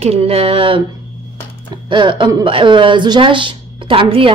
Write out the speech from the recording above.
زجاج بتعمليها.